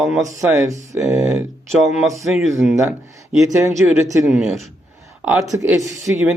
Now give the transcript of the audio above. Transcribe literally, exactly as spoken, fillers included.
Çoğalması sayesinde, çoğalması yüzünden yeterince üretilmiyor. Artık eskisi gibi.